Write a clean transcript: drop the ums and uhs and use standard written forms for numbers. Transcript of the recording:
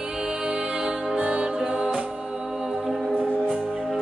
In the dark.